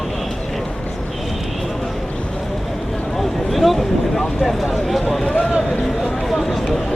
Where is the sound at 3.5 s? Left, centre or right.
Centre.